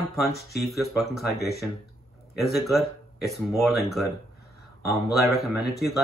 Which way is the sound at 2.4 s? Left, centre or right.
Centre.